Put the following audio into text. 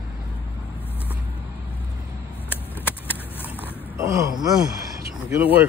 Oh man, trying to get away.